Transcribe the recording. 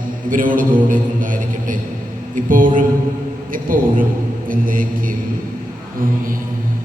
ഇവരോട് കൂടെ ഉണ്ടായിരിക്കട്ടെ, ഇപ്പോഴും എപ്പോഴും എന്നേക്കും. ആമേൻ.